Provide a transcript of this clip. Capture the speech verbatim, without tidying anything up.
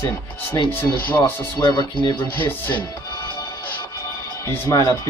Snakes in the grass, I swear I can hear them hissing. These man are